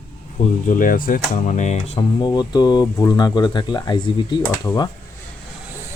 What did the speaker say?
ফুল জ্বলে আছে, তার মানে সম্ভবত ভুল না করে থাকলে আইজিবিটি অথবা।